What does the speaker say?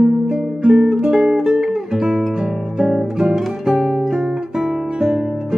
(no speech)